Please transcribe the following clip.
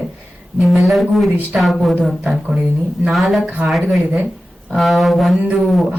ನಿಮ್ಮೆಲ್ಲರಿಗೂ ಇದು ಇಷ್ಟ ಆಗ್ಬೋದು ಅಂತ ಅನ್ಕೊಂಡಿದೀನಿ. ನಾಲ್ಕು ಹಾಡುಗಳಿದೆ. ಒಂದು.